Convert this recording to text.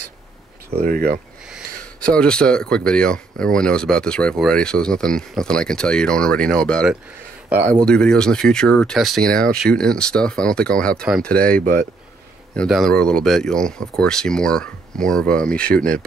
So there you go. So just a quick video. Everyone knows about this rifle already, so there's nothing I can tell you you don't already know about it. I will do videos in the future testing it out, shooting it and stuff. I don't think I'll have time today, but you know, down the road a little bit, you'll of course see more of me shooting it.